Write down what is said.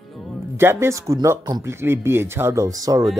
Jabez could not completely be a child of sorrow.